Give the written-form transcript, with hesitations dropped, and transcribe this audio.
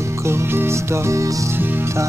Stocks.